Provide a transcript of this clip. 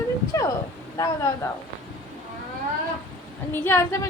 দিচ্ছ? দাও দাও দাও। আর নিজে আসলে।